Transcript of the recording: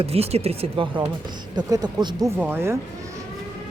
232 грами. Таке також буває.